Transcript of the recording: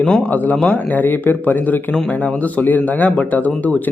அது இல்லாமல் நிறைய பேர் பரிந்துரைக்கணும் என வந்து சொல்லியிருந்தாங்க. பட் அது வந்து உச்ச